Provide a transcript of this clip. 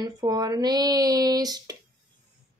For nest.